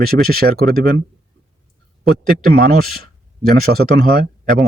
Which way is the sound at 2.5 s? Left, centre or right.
Right.